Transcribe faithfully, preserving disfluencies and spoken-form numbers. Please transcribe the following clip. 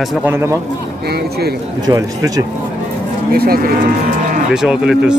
Qonidami? uch oylik. uch oylik. Sutichi? besh olti litr. besh olti litr.